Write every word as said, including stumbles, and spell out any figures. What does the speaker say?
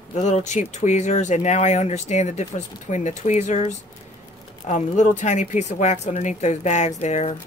The little cheap tweezers, and now I understand the difference between the tweezers. Um, little tiny piece of wax underneath those bags there.